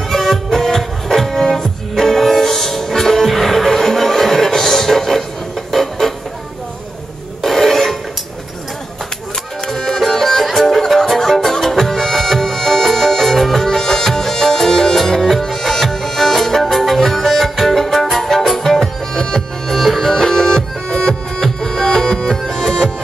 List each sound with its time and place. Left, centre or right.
0.1 s music: centre
5.7 s a sound: centre
7.4 s music: centre
9.9 s music: centre